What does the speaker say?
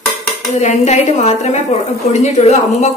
ഇത് രണ്ടായിട്ട് മാത്രമേ പൊടിഞ്ഞിട്ടുള്ളൂ. അമ്മൂമ്മ.